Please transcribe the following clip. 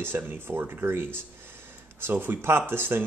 74 degrees. So if we pop this thing